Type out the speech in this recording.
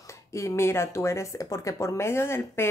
Y mira, tú eres, porque por medio del pelo.